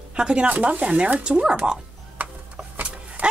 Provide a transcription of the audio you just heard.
How could you not love them? They're adorable.